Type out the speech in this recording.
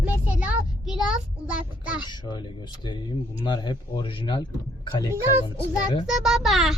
Mesela biraz uzakta. Şöyle göstereyim. Bunlar hep orijinal kale Biraz kalıntıları. Uzakta baba.